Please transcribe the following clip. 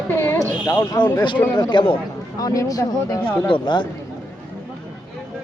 Down town রেস্টুরেন্টটা কেমন? অনেক সুন্দর। সুন্দর না?